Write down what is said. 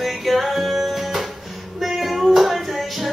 กัน ไม่รู้ว่าใจฉัน